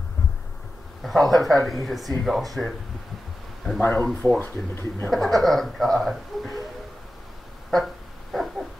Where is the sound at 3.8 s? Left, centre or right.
Left.